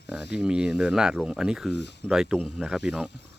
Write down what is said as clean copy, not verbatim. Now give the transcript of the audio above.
ที่มีเนินลาดลง อันนี้คือดอยตุงนะครับ พี่น้อง